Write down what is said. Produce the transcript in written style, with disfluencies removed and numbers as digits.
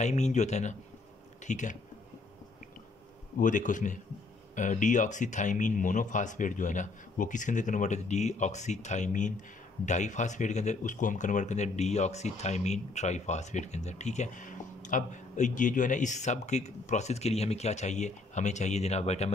Thiamine जो होता है ना, ठीक है, वो देखो उसमें डीऑक्सीथाइमीन मोनोफॉस्फेट जो है ना वो किसके अंदर कन्वर्ट है, डीऑक्सीथाइमीन डाईफॉस्फेट के अंदर, उसको हम कन्वर्ट करते हैं डीऑक्सीथाइमीन ट्राईफॉस्फेट के अंदर, ठीक है। अब ये जो है ना इस सब के प्रोसेस के लिए हमें क्या चाहिए, हमें चाहिए जनाब विटामिन।